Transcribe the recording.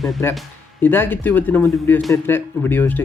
ಸ್ನೇಹಿತರೆ, ಇದಾಗಿತ್ತು ಇವತ್ತಿನ ಒಂದು ವಿಡಿಯೋ ಸ್ನೇಹಿತರೆ. ವಿಡಿಯೋ ಇಷ್ಟ.